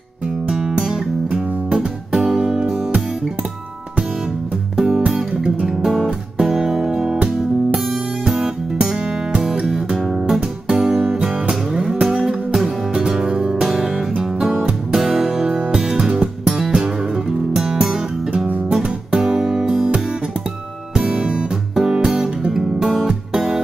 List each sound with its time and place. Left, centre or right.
0.5 s music: centre
4.7 s music: centre
5.0 s music: centre
15.0 s music: centre
18.8 s guitar: right
19.6 s music: centre
20.9 s music: right